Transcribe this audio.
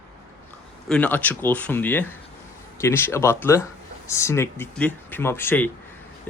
Önü açık olsun diye geniş ebatlı sineklikli pimap şey.